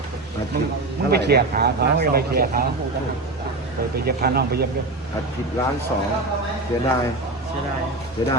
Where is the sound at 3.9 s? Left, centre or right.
Right.